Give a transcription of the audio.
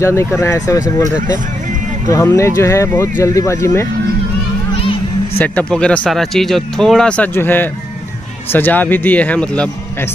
नहीं कर रहे हैं, ऐसे वैसे बोल रहे थे। तो हमने जो है बहुत जल्दीबाजी में सेटअप वगैरह सारा चीज़ और थोड़ा सा जो है सजा भी दिए हैं, मतलब ऐसे।